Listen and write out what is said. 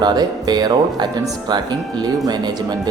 കൂടാതെ payroll, attendance tracking, leave management.